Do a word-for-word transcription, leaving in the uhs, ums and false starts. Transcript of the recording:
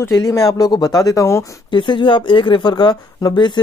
तो चलिए मैं आप लोगों को बता देता हूँ कैसे जो है आप एक रेफर का नब्बे से।